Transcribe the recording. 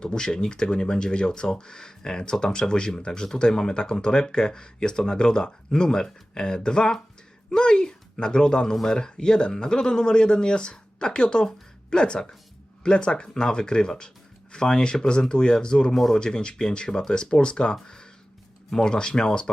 Autobusie. Nikt tego nie będzie wiedział, co tam przewozimy. Także tutaj mamy taką torebkę. Jest to nagroda numer 2. No i nagroda numer 1. Nagroda numer 1 jest taki oto plecak. Plecak na wykrywacz. Fajnie się prezentuje. Wzór Moro 9.5, chyba to jest Polska. Można śmiało spakować.